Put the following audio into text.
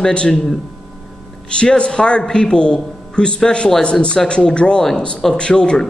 Mention she has hired people who specialize in sexual drawings of children.